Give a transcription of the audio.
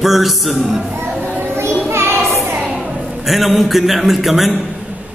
Person. هنا ممكن نعمل كمان.